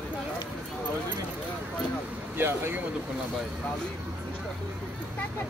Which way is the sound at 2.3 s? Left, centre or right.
Right.